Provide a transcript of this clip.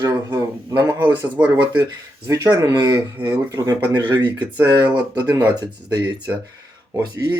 Намагалися зварювати звичайними електродами по нержавійки, це 11, здається. Ось, і